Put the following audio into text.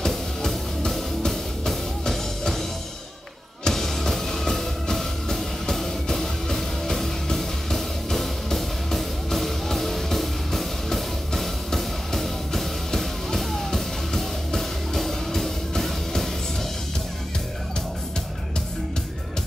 (no speech)